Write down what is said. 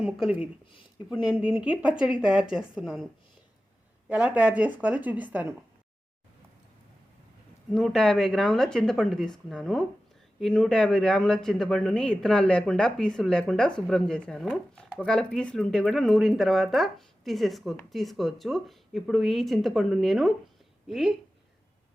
ముక్కలు ఇవి. ఇప్పుడు నేను దీనికి పచ్చడికి తయారు చేస్తున్నాను. ఎలా తయారు చేసుకోవాలో చూపిస్తాను. 150 గ్రాముల చింతపండు తీసుకున్నాను. ఈ 150 గ్రాముల చింతపండుని ఇత్తనాలు లేకుండా, పీసులు లేకుండా శుభ్రం చేశాను. ఒకవేళ పీసులు ఉంటే కూడా నూరిన తర్వాత తీసుకోవచ్చు. ఇప్పుడు ఈ చింతపండు నేను ఈ